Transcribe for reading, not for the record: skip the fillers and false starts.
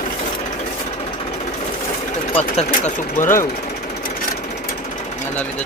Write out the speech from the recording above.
પથ્થર કે કશુંક ભરાયું, એના લીધે.